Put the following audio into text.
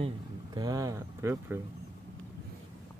Enggak, bro, bro.